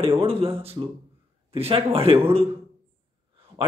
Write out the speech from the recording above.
ఎవడు అసలు త్రిషాకి వాడు ఎవడు?